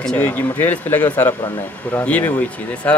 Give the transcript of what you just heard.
जो ये मटेरियल इस पे लगे हुए सारा पुराना है। ये भी वही चीज़ है, सारा।